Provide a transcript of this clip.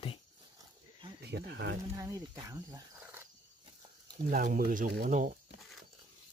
Thiệt hại. Làng mừ dùng nó.